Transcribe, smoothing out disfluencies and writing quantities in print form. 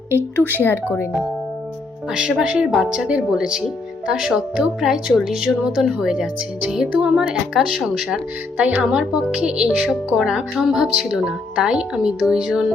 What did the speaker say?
একটু শেয়ার করে নিই। আশেপাশের বাচ্চাদের বলেছি, তা সত্ত্বেও প্রায় 40 জন মতন হয়ে যাচ্ছে। যেহেতু আমার একার সংসার, তাই আমার পক্ষে এইসব করা সম্ভব ছিল না। তাই আমি দুইজন।